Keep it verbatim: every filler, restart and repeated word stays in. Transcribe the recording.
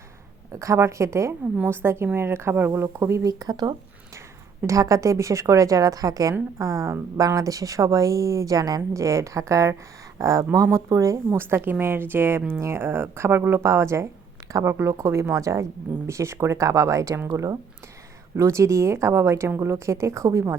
খাবার খেতে। মোস্তাকিমের খাবারগুলো খুবই বিখ্যাত ঢাকাতে, বিশেষ করে যারা থাকেন বাংলাদেশের সবাই জানেন যে ঢাকার মোহাম্মদপুরে মোস্তাকিমের যে খাবারগুলো পাওয়া যায়, খাবারগুলো খুবই মজা, বিশেষ করে কাবাব আইটেমগুলো, লুচি দিয়ে কাবাব আইটেমগুলো খেতে খুবই মজা।